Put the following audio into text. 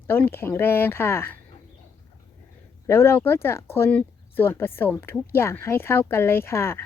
ต้นแข็งแรงค่ะ แล้วเราก็จะคนส่วนผสมทุกอย่างให้เข้ากันเลยค่ะ